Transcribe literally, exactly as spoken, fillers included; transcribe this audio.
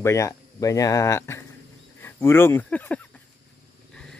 Banyak banyak burung.